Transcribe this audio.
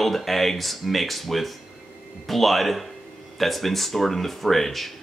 Eggs mixed with blood that's been stored in the fridge.